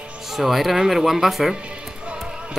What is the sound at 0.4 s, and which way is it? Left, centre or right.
Speech, centre.